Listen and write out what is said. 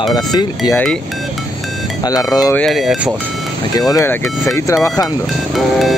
Brasil y ahí a la rodoviaria de Foz. Hay que volver, hay que seguir trabajando.